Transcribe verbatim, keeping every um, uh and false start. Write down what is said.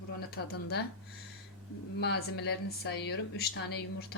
Brownie tadında. Malzemelerini sayıyorum. üç tane yumurta.